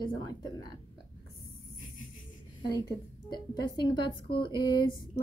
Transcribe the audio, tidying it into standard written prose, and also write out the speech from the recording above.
Doesn't like the math books. I think the best thing about school is